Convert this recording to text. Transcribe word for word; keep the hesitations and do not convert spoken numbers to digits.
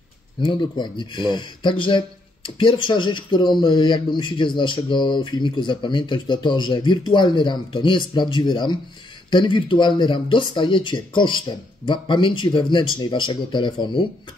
No dokładnie. No. Także pierwsza rzecz, którą e, jakby musicie z naszego filmiku zapamiętać, to to, że wirtualny RAM to nie jest prawdziwy RAM. Ten wirtualny RAM dostajecie kosztem wa- pamięci wewnętrznej waszego telefonu.